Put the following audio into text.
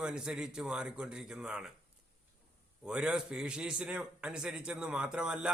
അനുസരിച്ച് മാറിക്കൊണ്ടിരിക്കുന്നതാണ്. ഓരോ സ്പീഷീസിനെ അനുസരിച്ചെന്ന് മാത്രമല്ല.